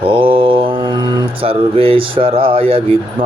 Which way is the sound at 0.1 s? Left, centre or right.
Right.